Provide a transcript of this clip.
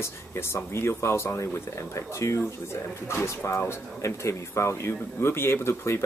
Get some video files on it with the MPEG-2, with the M2TS files, MKV files. You will be able to play